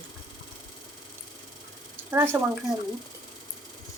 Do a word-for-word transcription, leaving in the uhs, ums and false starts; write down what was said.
ราชวังขนาดนี้